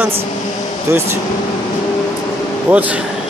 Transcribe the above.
То есть вот.